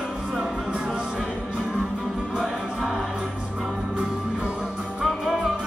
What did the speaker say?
Summer, Sunday, glad tidings from New York. Come on.